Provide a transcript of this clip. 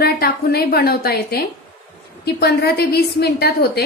टाकूनही बनवता येते. ती 15 ते 20 मिनिटात होते.